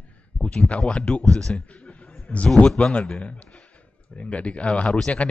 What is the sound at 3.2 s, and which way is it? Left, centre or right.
A man's voice, left.